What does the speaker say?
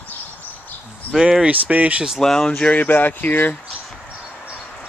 Very spacious lounge area back here.